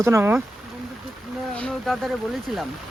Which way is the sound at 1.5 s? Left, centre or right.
Centre.